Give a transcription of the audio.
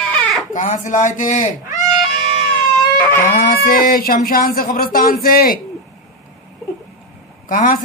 कहाँ से लाए थे? कहाँ से? शमशान से, कब्रिस्तान से, कहाँ से?